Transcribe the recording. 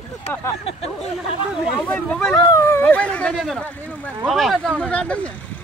Mobile mobile.